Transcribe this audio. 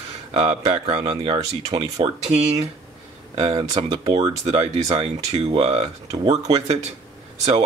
Background on the RC2014 and some of the boards that I designed to work with it. So